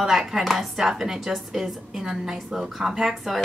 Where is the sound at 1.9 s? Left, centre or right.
Centre.